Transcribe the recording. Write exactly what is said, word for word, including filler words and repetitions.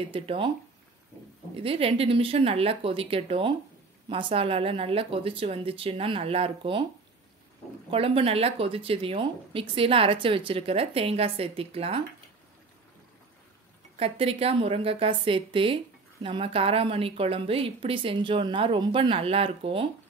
சேர்த்துட்டோம். இது ரெண்டு நிமிஷம் நல்லா கொதிக்கட்டும். மசாலாவில் நல்லா கொதிச்சு வந்துச்சுன்னா நல்லாயிருக்கும். குழம்பு நல்லா கொதிச்சதையும் மிக்சியில் அரைச்சி வச்சுருக்கிற தேங்காய் சேர்த்திக்கலாம். கத்திரிக்காய் முருங்கைக்காய் சேர்த்து நம்ம காராமணி குழம்பு இப்படி செஞ்சோன்னா ரொம்ப நல்லாயிருக்கும்.